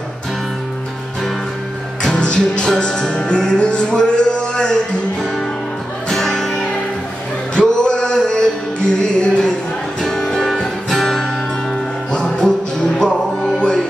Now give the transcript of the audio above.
'Cause you're trusting in His will and you go ahead and give in. Why would you always?